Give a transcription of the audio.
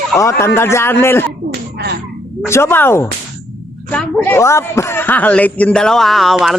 Oh, tanggal si Arnel. Siopaw. Wop. Late yung dalawa. Para